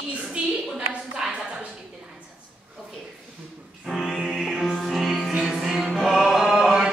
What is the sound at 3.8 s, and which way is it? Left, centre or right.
Music, centre.